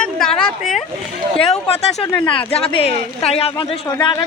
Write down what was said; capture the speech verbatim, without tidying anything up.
দাঁড়াতে কেউ কথা শোনে না, যাবে। তাই আমাদের সোনা।